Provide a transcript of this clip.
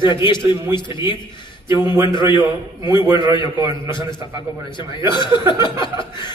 Estoy aquí, estoy muy feliz. Llevo un buen rollo, muy buen rollo con... No sé dónde está Paco, por ahí se me ha ido.